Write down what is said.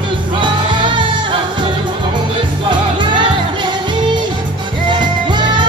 Rock steady, roll on this slide. Rock steady.